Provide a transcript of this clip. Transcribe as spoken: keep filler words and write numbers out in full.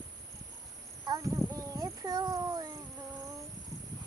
I'll be the pool.